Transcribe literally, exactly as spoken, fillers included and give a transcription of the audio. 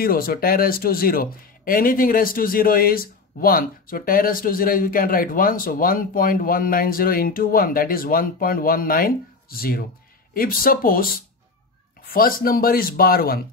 zero. So ten raised to zero. Anything raised to zero is one. So ten raised to zero, we can write one. So one point one nine zero into one, that is one point one nine zero. If suppose first number is bar one.